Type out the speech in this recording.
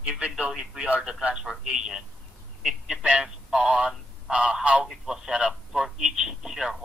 Even though if we are the transfer agent, it depends on how it was set up for each shareholder.